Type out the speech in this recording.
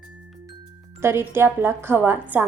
तर इथे आपला खवा चांगला.